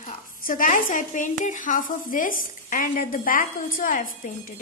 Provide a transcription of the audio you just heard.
So guys, I painted half of this, and at the back also I have painted.